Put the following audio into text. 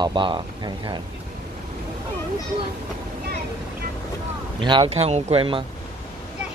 好不好？看看。你还要看乌龟吗？